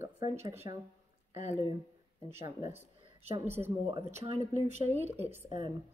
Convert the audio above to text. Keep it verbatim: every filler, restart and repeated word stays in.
Got French Eggshell, Heirloom and Champness. Champness is more of a china blue shade. It's um,